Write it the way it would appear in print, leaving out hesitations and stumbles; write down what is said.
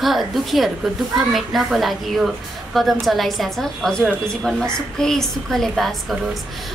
दुखीहरूको दुःख मेट्नको लागि यो कदम चलाइसकेको छ। हजुरहरूको जीवनमा सुखै सुखले बास गरोस्।